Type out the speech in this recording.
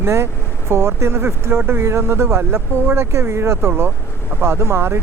പിന്നെ ഫോർത്തിൽ നിന്ന് ഫിഫ്ത്തിലോട്ട് വീഴുന്നത് വല്ലപ്പോഴൊക്കെ വീഴത്തുള്ളൂ. അപ്പോൾ അത് മാറി.